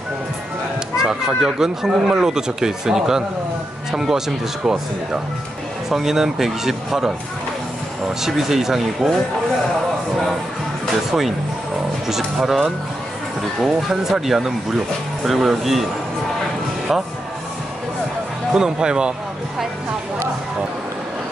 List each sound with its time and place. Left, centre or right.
0.9 s speech: centre
5.9 s speech: centre
8.2 s speech: centre
11.1 s speech: centre
18.5 s speech: centre